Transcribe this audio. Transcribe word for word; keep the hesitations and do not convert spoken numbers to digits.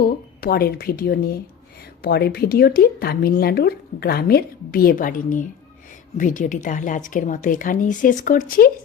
পরের ভিডিও নিয়ে। পরের ভিডিওটি তামিলনাড়ুর গ্রামের বিয়ে বাড়ি নিয়ে। ভিডিওটি তাহলে আজকের মতো এখানেই শেষ করছি।